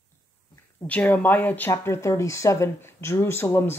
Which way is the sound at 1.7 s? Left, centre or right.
Left.